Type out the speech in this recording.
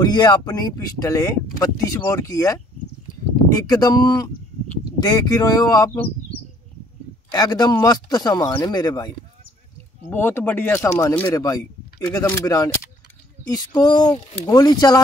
और ये अपनी पिस्टल है, 32 बोर की है, एकदम देख ही रहे हो आप, एकदम मस्त सामान है मेरे भाई, बहुत बढ़िया सामान है मेरे भाई, एकदम ब्रांड। इसको गोली चला।